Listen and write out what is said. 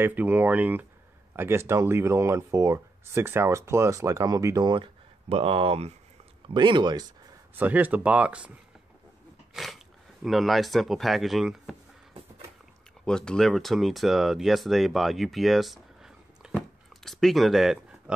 Safety warning. I guess don't leave it on for 6 hours plus, like I'm gonna be doing. But anyways, so here's the box. You know, nice simple packaging. Was delivered to me yesterday by UPS. Speaking of that,